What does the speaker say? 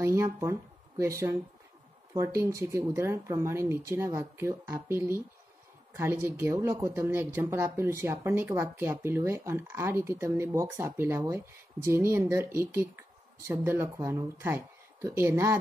અહીંયા પણ ક્વેશ્ચન 14 છે કે ઉદાહરણ પ્રમાણે નીચેના વાક્યો આપેલી ખાલી જગ્યાઓ લખો. તમને એક્ઝામ્પલ આપેલું છે, આપણને એક વાક્ય આપેલું હોય અને આ રીતે તમને બોક્સ આપેલા હોય જેની અંદર એક એક શબ્દ લખવાનો થાય, તો એના.